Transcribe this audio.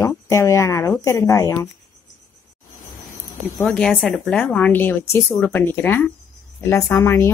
தேவையான அளவு பெருங்காயம். இப்போது கேஸ் அடுப்பில் வாணலியை வச்சு சூடு பண்ணிக்கிறேன். எல்லா சாமானியும்.